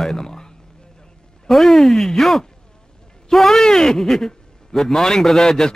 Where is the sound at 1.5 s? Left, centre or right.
Centre.